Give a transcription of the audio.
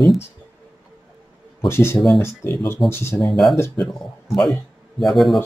Pues sí se ven, los guns sí se ven grandes, pero vaya, ya verlos.